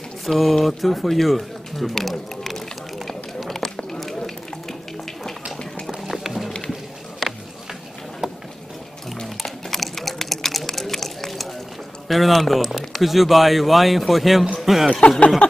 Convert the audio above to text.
So two for you. Two for me. Fernando, could you buy wine for him? Yeah, sure.